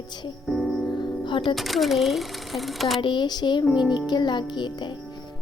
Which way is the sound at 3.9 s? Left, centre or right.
Left.